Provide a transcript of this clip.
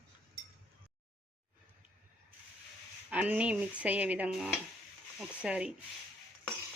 అన్నీ మిక్స్ అయ్యే విధంగా ఒకసారి.